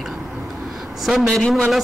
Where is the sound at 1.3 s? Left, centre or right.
Centre.